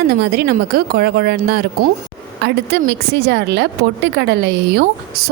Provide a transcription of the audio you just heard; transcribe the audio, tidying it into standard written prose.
அந்த மாதிரி நமக்கு குழ குழன்னு தான் இருக்கும். அடுத்து மிக்ஸி ஜாரில் பொட்டுக்கடலையையும்.